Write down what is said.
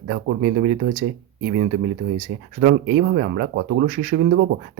দেখো কোন বিন্দু মিলিত হয়েছে? ই বিন্দুতে মিলিত হয়েছে। সুতরাং এইভাবে আমরা কতগুলো শীর্ষবিন্দু পাবো?